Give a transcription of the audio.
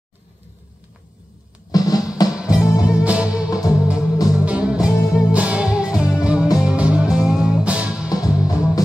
(no speech)